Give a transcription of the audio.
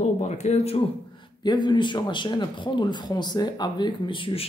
وبركاته. Bienvenue sur ma chaîne Apprendre le français avec Monsieur.